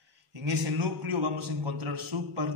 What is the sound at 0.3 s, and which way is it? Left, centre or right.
A man's voice, right.